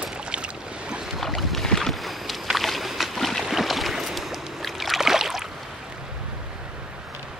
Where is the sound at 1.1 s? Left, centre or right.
Centre.